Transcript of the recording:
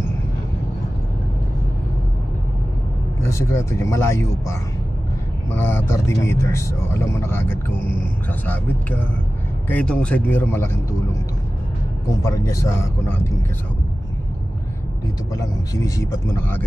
Ang sekreto niya, malayo pa. Mga 30 meters. O, alam mo na kagad kung sasabit ka. Kaya itong side mirror, malaking tulong to. Kumpara niya sa kung nakatingin ka sa hood. Dito pa lang, sinisipat mo na kagad.